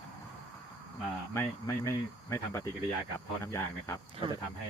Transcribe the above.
ไม่ทำปฏิกิริยากับท่อน้ำยางนะครับ ก็จะทำให้